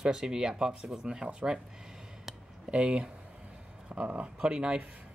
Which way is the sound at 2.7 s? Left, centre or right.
Right.